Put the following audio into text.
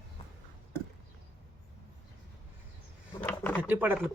ह्या टिपाडातलं.